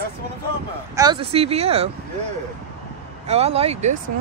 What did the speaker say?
That's what I'm talking about. Oh, it's a CVO. Yeah. Oh, I like this one.